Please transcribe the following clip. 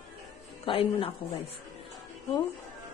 Kain muna ako, guys. Oh.